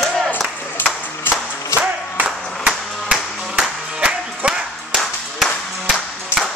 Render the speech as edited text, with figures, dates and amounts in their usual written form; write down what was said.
Andrew, clap.